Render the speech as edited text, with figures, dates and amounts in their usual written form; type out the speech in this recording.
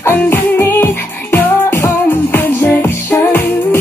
Underneath your own projection.